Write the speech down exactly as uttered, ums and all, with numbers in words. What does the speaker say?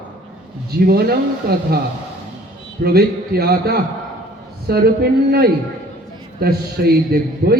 জীবনং তথা প্রবৃত্ত্যতা স্বরূপিণ্যৈ তস্যৈ দিব্যৈ।